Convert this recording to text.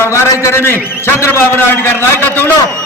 గారైతేనేమి, చంద్రబాబు నాయుడు గారి నాయకత్వంలో.